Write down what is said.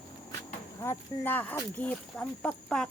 At nahagip ang pakpak.